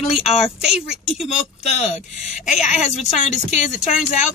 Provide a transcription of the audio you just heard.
Our favorite emo thug. AI has returned as kids. It turns out.